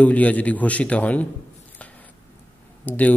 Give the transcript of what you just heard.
দেউলিয়া যদি ঘোষিত হন।